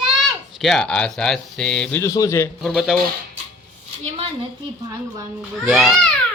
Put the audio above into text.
ક્યાં? આ સાસ છે. બીજું શું છે? બતાવો. એમાં નથી ભાંગવાનું. જો આ.